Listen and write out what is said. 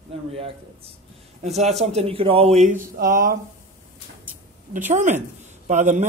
than reactants. And so that's something you could always determine by the